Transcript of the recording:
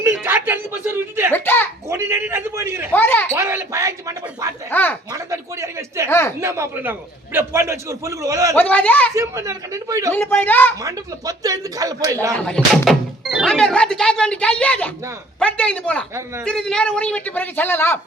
காட்டு பஸ் விட்டுட்டு விட்ட. கொடி நடி நடந்து போயிடுக்கிறேன். போற. போற வழியில பயாச்சி மண்டபம் பார்த்தேன். ஆ. மனத்தாடி கோடி இறங்கி வச்சுட்டு ஆ. என்ன மாப்பிள்ளை நாங்க இப்படியே போண்டு வச்சுக்க ஒரு பொண்ணு கூட உதவாது. உதவாதே. சிம்ம நேரம் கண்டுட்டு போயிடும். நின்னு போயிடும். மண்டபத்துல 10 ஐந்து காலைல போயிடலாம். மாமியார் பார்த்து கேட்க வேண்டிய கேள்வி அது. என்ன? 10 5 போலாம். வேற என்ன? சிறிது நேரம் உறங்கி விட்டு பிறகு செல்லலாம்.